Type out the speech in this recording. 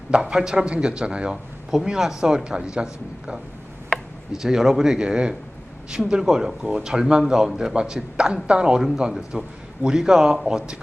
나팔처럼 생겼잖아요. 봄이 왔어 이렇게 알리지 않습니까? 이제 여러분에게 힘들고 어렵고 절망 가운데 마치 땅땅한 얼음 가운데서도 우리가 어떻게